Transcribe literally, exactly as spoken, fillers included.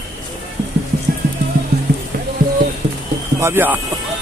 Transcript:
ဘာပြ။